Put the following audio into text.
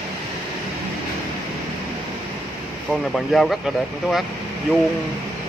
Con này bàn giao rất là đẹp các bác, vuông.